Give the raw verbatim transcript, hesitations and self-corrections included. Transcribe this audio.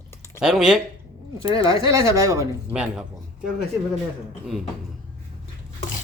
ใส่ลงอีก ใส่หลายๆใส่หลายใส่หลายบ่บัดนี้ แม่นครับผม เจ้าก็ชิมมันก็แน่สิ อืม